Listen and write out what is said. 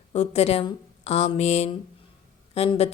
ഉത്തരം ആമേൻ.